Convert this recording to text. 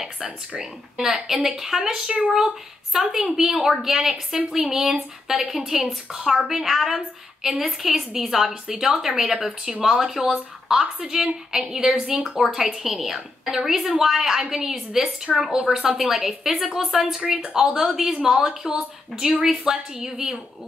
Sunscreen. In the chemistry world, something being organic simply means that it contains carbon atoms. In this case, these obviously don't. They're made up of two molecules, oxygen and either zinc or titanium. And the reason why I'm going to use this term over something like a physical sunscreen, although these molecules do reflect UV